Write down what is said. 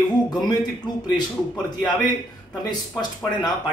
એવું ગમે તેટલું પ્રેશર ઉપરથી આવે, તમે સ્પષ્ટપણે ના પાડી.